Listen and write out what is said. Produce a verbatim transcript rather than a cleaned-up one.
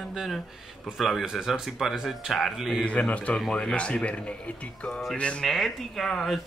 Pues Flavio César sí parece Charlie. Es de nuestros modelos cibernéticos. Cibernéticos.